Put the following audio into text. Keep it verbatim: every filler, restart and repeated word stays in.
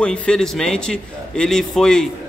Infelizmente, ele foi.